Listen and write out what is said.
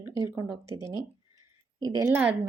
ಹೇಳ್ಕೊಂಡು ಹೋಗ್ತಿದ್ದೀನಿ. ಇದೆಲ್ಲ ಆದಮೇಲೆ.